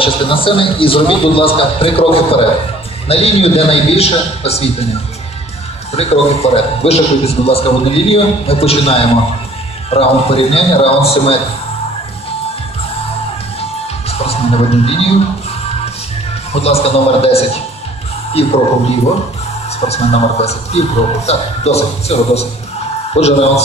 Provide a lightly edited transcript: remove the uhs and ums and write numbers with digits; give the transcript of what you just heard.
Частина сцени і зробіть, будь ласка, три кроки вперед. На лінію, де найбільше освітлення. Три кроки вперед. Вишикуйтесь, будь ласка, в одну лінію. Ми починаємо раунд порівняння, раунд симетрії. Спортсмени в одну лінію. Будь ласка, номер 10. Пів кроку вліво. Спортсмен номер 10. Пів кроку. Так, досить. Цього досить. Отже, раунд.